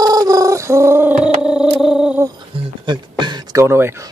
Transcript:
It's going away.